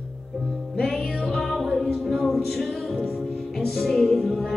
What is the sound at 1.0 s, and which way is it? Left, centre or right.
A capella, centre.